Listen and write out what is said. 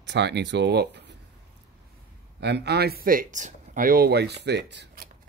Tighten it all up. I always fit.